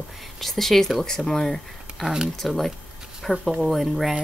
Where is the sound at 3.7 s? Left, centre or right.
Centre.